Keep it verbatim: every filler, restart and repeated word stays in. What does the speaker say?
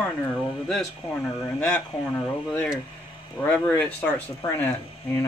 Corner, over this corner, and that corner, over there, wherever it starts to print at, you know.